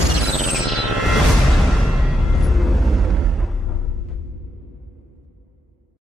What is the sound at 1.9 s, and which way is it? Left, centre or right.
Music, centre.